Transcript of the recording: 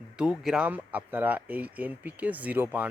2 গ্রাম আপনারা এই NPK 0 52।